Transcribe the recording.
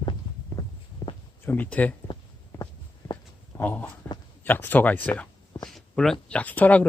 저 밑에 약수터가 있어요. 물론 약수터라.